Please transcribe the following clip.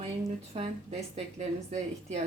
Lütfen desteklerinize ihtiyaç.